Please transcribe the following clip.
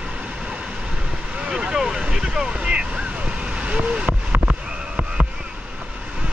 Keep it going, keep it going. Yeah.